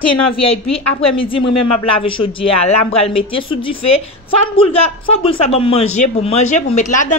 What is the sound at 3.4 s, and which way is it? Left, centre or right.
Speech, centre.